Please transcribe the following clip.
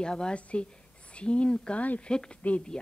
आवाज़ से सीन का इफेक्ट दे दिया।